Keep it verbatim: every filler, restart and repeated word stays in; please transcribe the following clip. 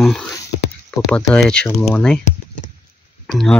Попадає червоний.